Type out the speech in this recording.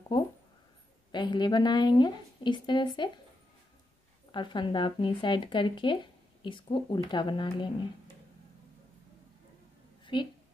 को पहले बनाएंगे इस तरह से और फंदा अपनी साइड करके इसको उल्टा बना लेंगे। फिर।